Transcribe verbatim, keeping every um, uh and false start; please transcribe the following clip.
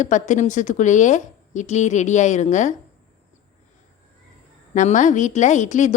பத்து நிமிஷத்துக்குள்ளேயே இட்லி ரெடி ஆயிருங்க. நம்ம வீட்டில் இட்லி.